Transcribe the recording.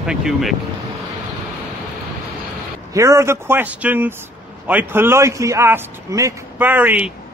Thank you, Mick. Here are the questions I politely asked Mick Barry.